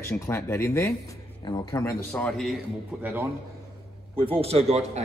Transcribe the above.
Clamp that in there, and I'll come around the side here and we'll put that on. We've also got